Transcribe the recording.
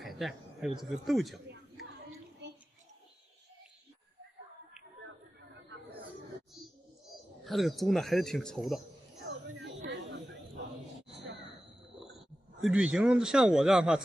海带，还有这个豆角。它这个粥呢还是挺稠的。旅行像我这样的话，